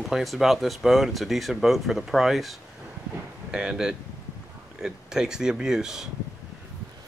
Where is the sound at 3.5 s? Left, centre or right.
Centre.